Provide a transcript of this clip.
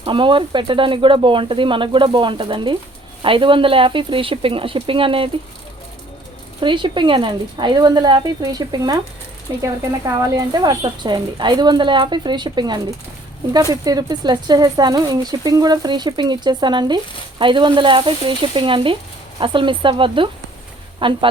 అమ్మవారికి పెట్టడానికి కూడా బాగుంటుంది, మనకు కూడా బాగుంటుందండి. 550 free shipping. Shipping అనేది ఫ్రీ షిప్పింగ్ అనండి. 550 free shipping ma'am. మీకు ఎవరికైనా కావాలి అంటే వాట్సాప్ చేయండి. 550 ఫ్రీ షిప్పింగ్ అండి. ఇంకా 50 రూపీస్ లెస్ చేసేసాను. ఇంక షిప్పింగ్ కూడా ఫ్రీ షిప్పింగ్ ఇచ్చేసానండి. 550 ఫ్రీ షిప్పింగ్ అండి. అసలు మిస్ అవ్వద్దు. అండ్.